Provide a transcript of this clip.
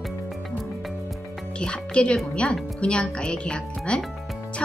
이렇게 합계를 보면 분양가의 계약금은